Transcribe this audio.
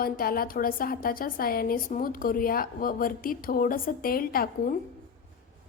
पण त्याला थोडंसं हाताच्या साहाय्याने स्मूथ करूया व वरती थोडंसं तेल टाकून.